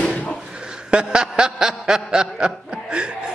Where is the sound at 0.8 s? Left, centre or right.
Centre.